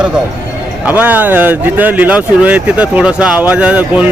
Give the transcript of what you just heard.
करत आहोत. आबा, जिथं लिलाव सुरू आहे तिथं थोडासा आवाज.